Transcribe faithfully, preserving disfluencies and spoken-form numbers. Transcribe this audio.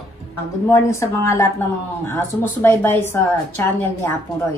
Uh, good morning sa mga lahat ng uh, sumusubaybay sa channel ni Apong Roy.